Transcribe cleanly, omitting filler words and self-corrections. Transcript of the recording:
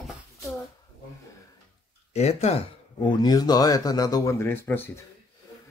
Что? Это? О, не знаю, это надо у Андрея спросить.